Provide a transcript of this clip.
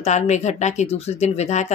अस्पताल में घटना के दूसरे दिन विधायक।